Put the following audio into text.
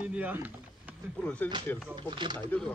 Nia. Purun sen khel fuk bawk hi hnai deuh deuh.